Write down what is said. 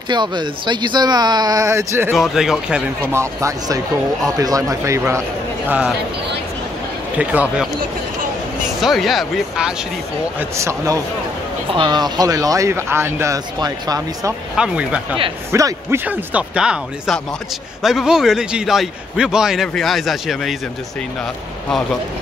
To others. Thank you so much. God, they got Kevin from Up. That is so cool. Up is like my favorite Pixar film. So yeah, we've actually bought a ton of Hololive and Spy X Family stuff, haven't we, Rebecca? Yes. We turned stuff down, it's that much. Like before we were literally like, we were buying everything. That is actually amazing. I'm just seeing that. Oh, I've got